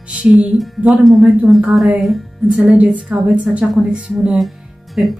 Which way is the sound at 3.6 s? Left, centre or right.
Centre.